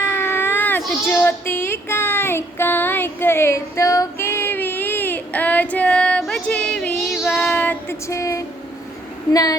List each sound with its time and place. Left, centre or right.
0.0 s baby cry: left
1.1 s child singing: left
4.2 s child singing: left; by 6.2 s centre
6.5 s female singing: centre
7.4 s child singing: left
8.0 s speech: left
9.3 s a woman's voice: left